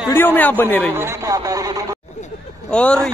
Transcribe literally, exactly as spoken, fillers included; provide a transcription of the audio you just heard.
Video में आप बने रहिए। और।